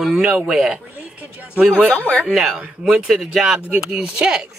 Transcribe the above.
Nowhere. We went somewhere. No, went to the job to get these checks.